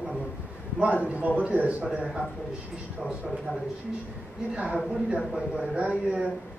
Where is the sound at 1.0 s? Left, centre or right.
Right.